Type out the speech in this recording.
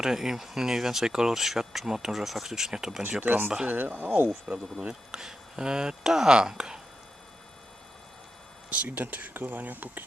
I mniej więcej kolor świadczą o tym, że faktycznie to będzie plomba. To jest ołów prawdopodobnie. Tak. Zidentyfikowania póki.